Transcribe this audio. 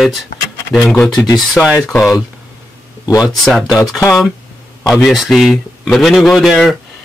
Then go to this site called whatsapp.com, obviously. But when you go there,